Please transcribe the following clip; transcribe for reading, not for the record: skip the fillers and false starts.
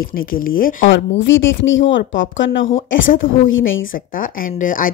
देखने के लिए। और मूवी देखनी हो और पॉपकॉर्न ना हो, ऐसा तो हो ही नहीं सकता। And I